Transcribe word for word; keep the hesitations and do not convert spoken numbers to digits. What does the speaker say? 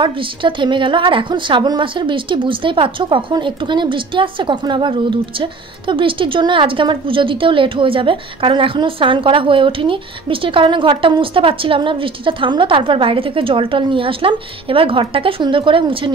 বৃষ্টিটা থেমে গেল। আর এখন শ্রাবণ মাসের বৃষ্টি বুঝতেই পারছো, কখন একটুখানি বৃষ্টি আসছে, কখন আবার রোদ উঠছে। তো বৃষ্টির জন্য আজকে আমার পুজো দিতেও লেট হয়ে যাবে, কারণ এখনও স্নান করা হয়ে ওঠেনি। বৃষ্টির কারণে ঘরটা মুছতে পারছিলাম না, বৃষ্টিটা থামলো, তারপর বাইরে থেকে জল টল নিয়ে আসলাম। এবার ঘরটাকে সুন্দর করে মুছে।